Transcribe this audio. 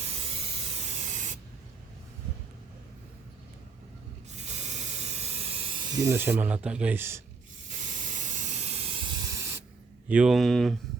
Hindi na siya malata, guys. Yung